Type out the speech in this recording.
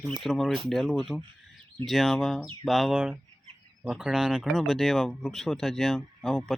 મિત્રો, મારું એક ડેલું હતું જ્યાં આવા બાવળ, વખડાના ઘણા બધા એવા વૃક્ષો હતા, જ્યાં આવો.